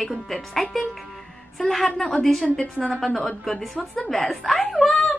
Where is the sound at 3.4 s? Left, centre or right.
Centre.